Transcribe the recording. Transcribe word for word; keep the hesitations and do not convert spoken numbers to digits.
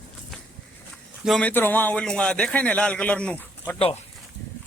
જો મિત્રો, માં ઓલું આ દેખાય ને લાલ કલરનું પટ્ટો.